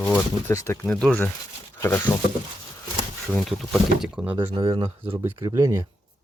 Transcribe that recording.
Вот, ну це ж так не дуже хорошо, що він тут у пакетику. Надо ж, наверное, зробити кріплення.